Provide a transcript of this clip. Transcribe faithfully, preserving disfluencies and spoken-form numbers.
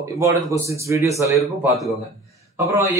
Important questions videos எல்லாம் இருக்கும், பாத்துக்கோங்க. அப்புறம்.